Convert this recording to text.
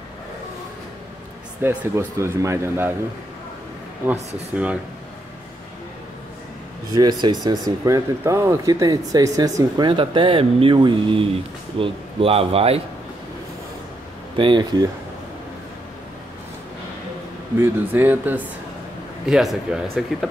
Isso deve ser gostoso demais de andar, viu? Nossa Senhora. G650, então aqui tem 650 até 1000 e lá vai. Tem aqui 1200. E essa aqui, ó. Essa aqui tá